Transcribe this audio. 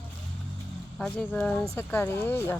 아직은 색깔이.